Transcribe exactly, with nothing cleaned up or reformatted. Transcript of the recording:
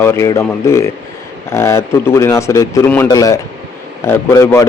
அவர்களிடம் வந்து அஹ், தூத்துக்குடி நாசரேத் திருமண்டல அஹ், குறைபாடு.